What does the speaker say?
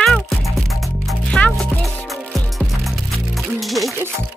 How this will be? Just.